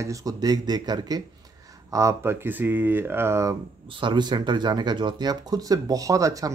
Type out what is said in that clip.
जिसको देख देख करके आप किसी सर्विस सेंटर जाने का जरूरत नहीं, आप खुद से बहुत अच्छा।